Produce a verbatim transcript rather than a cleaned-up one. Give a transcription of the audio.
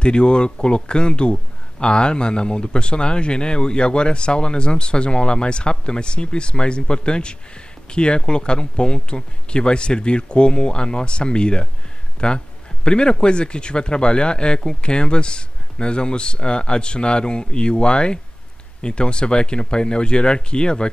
Anterior colocando a arma na mão do personagem, né? E agora essa aula nós vamos fazer uma aula mais rápida, mais simples, mais importante, que é colocar um ponto que vai servir como a nossa mira, tá? Primeira coisa que a gente vai trabalhar é com o Canvas. Nós vamos uh, adicionar um U I. Então você vai aqui no painel de hierarquia, vai